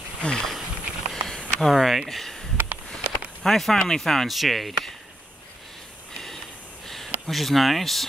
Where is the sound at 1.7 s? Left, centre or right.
Centre.